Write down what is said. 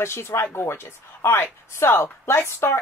But she's right gorgeous. All right, so let's start.